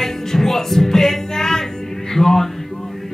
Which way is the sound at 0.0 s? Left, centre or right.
Centre.